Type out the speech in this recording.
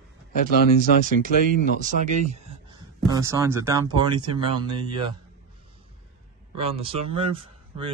Headlining's nice and clean, not saggy. No signs of damp or anything round the sunroof.